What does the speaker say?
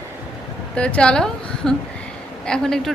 তো চলো এখন একটু।